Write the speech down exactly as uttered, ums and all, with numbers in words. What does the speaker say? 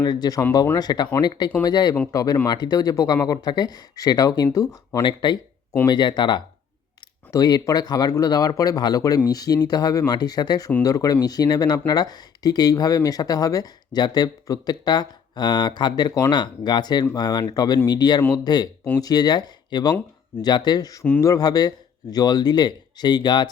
যে সম্ভাবনা সেটা অনেকটাই কমে যায় এবং টবের মাটিতেও যে পোকামাকড় থাকে সেটাও কিন্তু অনেকটাই কমে যায় তারা। তো এরপরে খাবারগুলো দেওয়ার পরে ভালো করে মিশিয়ে নিতে হবে মাটির সাথে, সুন্দর করে মিশিয়ে নেবেন আপনারা। ঠিক এইভাবে মেশাতে হবে যাতে প্রত্যেকটা খাদ্যের কণা গাছের মানে টবের মিডিয়ার মধ্যে পৌঁছিয়ে যায় এবং যাতে সুন্দরভাবে জল দিলে সেই গাছ।